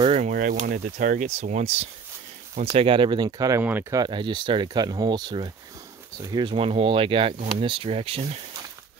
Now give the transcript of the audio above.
And where I wanted to target. So once I got everything cut I want to cut, I just started cutting holes through it. So here's one hole I got going this direction.